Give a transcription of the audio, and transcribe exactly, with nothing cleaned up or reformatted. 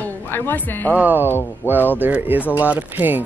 I wasn't. Oh, well, there is a lot of pink.